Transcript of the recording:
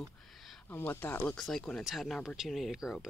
On what that looks like when it's had an opportunity to grow. But